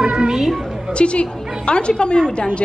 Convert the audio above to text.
With me, Chichi, aren't you coming in with Danje?